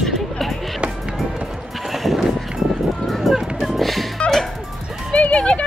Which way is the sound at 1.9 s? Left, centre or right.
Centre.